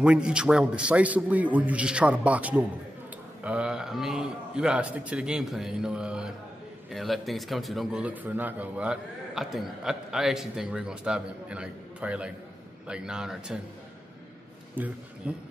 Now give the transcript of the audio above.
Win each round decisively, or you just try to box normally? I mean, you gotta stick to the game plan, you know, and let things come to you. Don't go look for the knockout. But I actually think Ray gonna stop him in like probably like 9 or 10. Yeah.